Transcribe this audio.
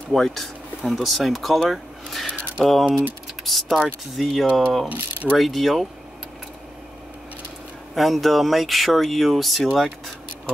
White on the same color. Start the radio and make sure you select